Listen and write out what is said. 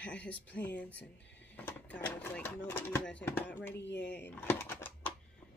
Had his plans, and God was like, nope, you guys are not ready yet. And